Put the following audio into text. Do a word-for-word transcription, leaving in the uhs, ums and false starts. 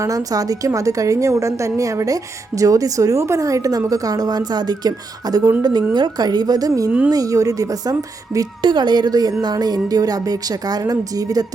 കാണാൻ സാധിക്കും. അത് കഴിഞ്ഞ ഉടൻ തന്നെ അവിടെ ജ്യോതി സ്വരൂപനായിട്ട് നമുക്ക് കാണുവാൻ സാധിക്കും. അതുകൊണ്ട് നിങ്ങൾ കഴിവതും ഇന്ന് ഈ ഒരു ദിവസം വിട്ടുകളയരുത് എന്നാണ് എന്റെ ഒരു അപേക്ഷ. കാരണം ജീവിതത്തിൽ.